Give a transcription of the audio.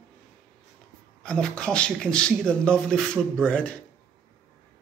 And of course you can see the lovely fruit bread.